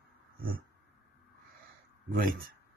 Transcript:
Great.